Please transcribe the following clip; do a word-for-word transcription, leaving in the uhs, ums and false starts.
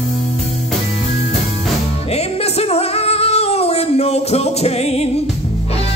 Ain't messing around with no cocaine.